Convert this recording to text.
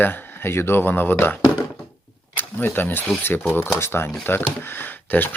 Йодована вода. Ну і там інструкція по використанню, так? Теж.